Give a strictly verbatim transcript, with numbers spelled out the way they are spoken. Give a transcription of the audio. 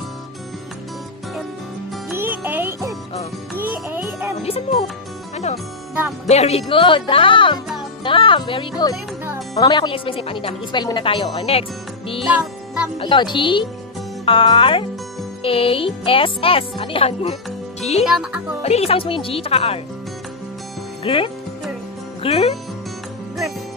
M. D A M. Oh. D A M. Bilisan mo. Ano? Dam. Very good. Dam. Dam. Very good. Ito yung dam. O, mamaya ko i-explain sa'yo paano yung dam. I-spell muna tayo. O, next. D. Dam. Dam. Ito, G, R, A, S, S. Ano yan? G? Dam ako. O, di, i-sounds mo yung G tsaka R. Gr? Gr. Gr? Gr.